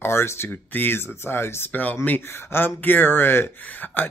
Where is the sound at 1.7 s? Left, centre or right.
Left.